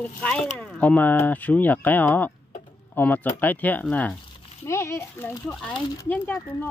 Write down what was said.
Ông mà xuống nhà cái ó, ông mà cho cái thế nè. Mẹ lần số ai nhân cha tụi nó.